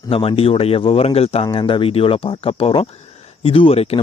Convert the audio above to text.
இந்த வண்டியோடைய விவரங்கள் தாங்க இந்த வீடியோவில் பார்க்க போகிறோம். இது வரைக்கும்.